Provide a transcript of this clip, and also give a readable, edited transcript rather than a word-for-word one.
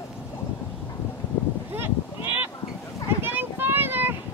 I'm getting farther.